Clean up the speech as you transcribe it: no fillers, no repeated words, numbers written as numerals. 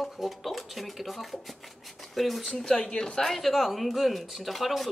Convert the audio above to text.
그것도 재밌기도 하고. 그리고 진짜 이게 사이즈가 은근 진짜 활용도